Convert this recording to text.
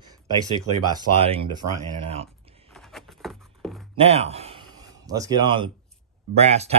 Basically by sliding the front in and out. Now, let's get on to brass tacks.